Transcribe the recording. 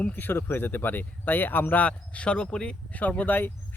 হুমকি স্বরূপ হয়ে যেতে পারে। তাই আমরা সর্বোপরি সর্বদাই।